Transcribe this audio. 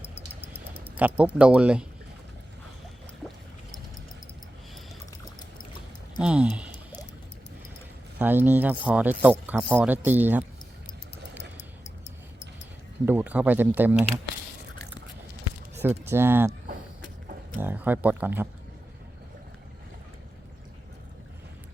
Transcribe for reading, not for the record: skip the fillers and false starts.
กัดปุ๊บโดนเลย ไซส์นี้ครับพอได้ตกครับ พอได้ตีครับ ดูดเข้าไปเต็มๆเลยครับ สุดจัด เดี๋ยวค่อยปลดก่อนครับ